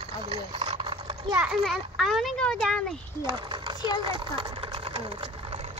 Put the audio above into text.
Adios. Yeah, and then I want to go down the hill. Hills are fun. Oh.